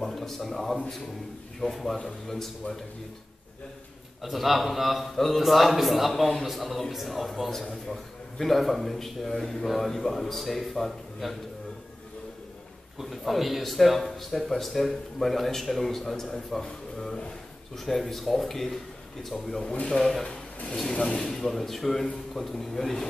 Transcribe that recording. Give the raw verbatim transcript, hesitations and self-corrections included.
Mache das dann abends und ich hoffe mal, dass wenn es so weitergeht. Also nach und nach, das Also nach eine ein bisschen und nach. Abbauen, das andere ein bisschen aufbauen. Das ist einfach, ich bin einfach ein Mensch, der lieber, lieber alles safe hat. Und, Ja. äh, Gut, mit Familie ist klar. Step, Step by Step. Meine Einstellung ist ganz einfach, äh, so schnell wie es rauf geht, geht es auch wieder runter. Ja. Deswegen habe ich lieber, wenn es schön kontinuierlich